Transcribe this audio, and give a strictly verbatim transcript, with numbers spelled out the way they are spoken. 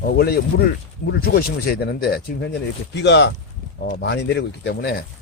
어, 원래 물을 물을 주고 심으셔야 되는데 지금 현재는 이렇게 비가 어, 많이 내리고 있기 때문에.